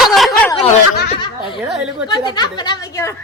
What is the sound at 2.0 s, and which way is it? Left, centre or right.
Speech, centre.